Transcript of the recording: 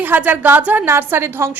হাজার গাঁজা নার্সারি ধ্বংস।